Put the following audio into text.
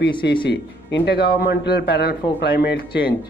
IPCC, Intergovernmental Panel for Climate Change.